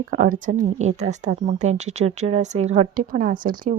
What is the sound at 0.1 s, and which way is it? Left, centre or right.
A woman's voice, right.